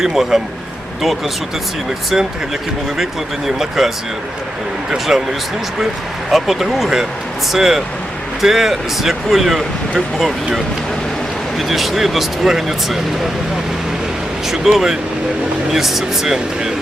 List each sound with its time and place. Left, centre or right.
0.0 s speech: centre
3.0 s speech: centre
6.3 s speech: centre
14.4 s speech: centre